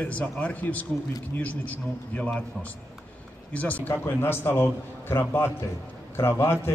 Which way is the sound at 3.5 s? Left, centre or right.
Centre.